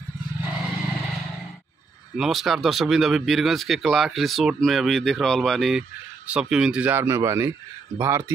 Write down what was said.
नमस्कार दर्शकवृंद, अभी वीरगंज के क्लार्क रिसोर्ट में अभी देख रहल बानी, सबके इंतजार में बानी। भारतीय।